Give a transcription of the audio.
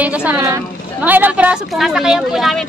Kasama na. Mga ilang piraso po ang huli niyo, kuya? Sasakayan po namin.